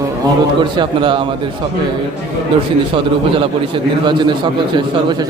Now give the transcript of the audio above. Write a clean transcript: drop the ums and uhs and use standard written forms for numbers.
অনুরোধ করছি, আপনারা আমাদের নরসিংদী সদর উপজেলা পরিষদ নির্বাচনের সর্বশেষ।